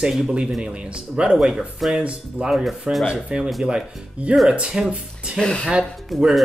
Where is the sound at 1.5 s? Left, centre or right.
Centre.